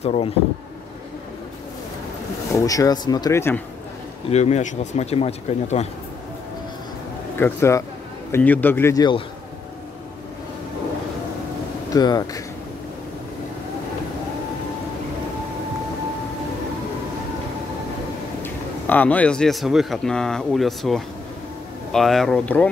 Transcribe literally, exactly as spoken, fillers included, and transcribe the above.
Втором. Получается, на третьем. Или у меня что-то с математикой не то. Как-то не доглядел. Так. А, ну и здесь выход на улицу Аэродром.